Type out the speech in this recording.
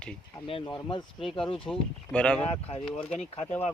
આ મેં normal spray કરું છું. બરાબર. આ ઓર્ગેનિક ખાતર.